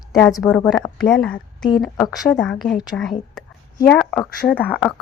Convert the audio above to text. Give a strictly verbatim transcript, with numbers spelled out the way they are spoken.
त्याचबरोबर आपल्याला तीन अक्षदा घ्यायच्या आहेत. या अक्षदा.